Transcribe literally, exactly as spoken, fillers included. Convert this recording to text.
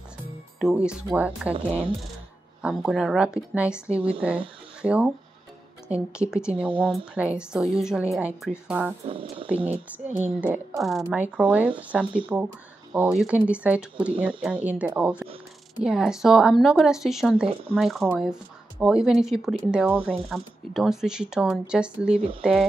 do its work again. I'm gonna wrap it nicely with the film and keep it in a warm place. So usually I prefer keeping it in the uh, microwave. Some people, or you can decide to put it in, uh, in the oven. Yeah, so I'm not gonna switch on the microwave, or even if you put it in the oven, um, don't switch it on, just leave it there.